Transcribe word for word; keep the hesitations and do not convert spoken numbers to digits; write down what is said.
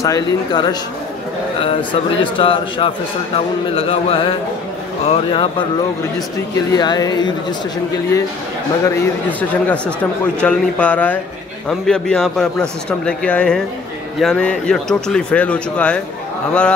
साइलिन का रश सब registrar Shah Faisal town में लगा हुआ है और यहाँ पर लोग रजिस्ट्री के लिए आए हैं, ई रजिस्ट्रेशन के लिए, मगर ई रजिस्ट्रेशन का सिस्टम कोई चल नहीं पा रहा है। हम भी अभी यहाँ पर अपना सिस्टम लेके आए हैं, यानी ये टोटली फेल हो चुका है हमारा।